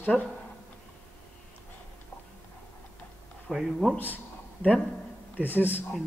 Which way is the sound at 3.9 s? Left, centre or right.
Left.